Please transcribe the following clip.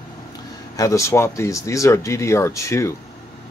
Had to swap these. These are DDR2.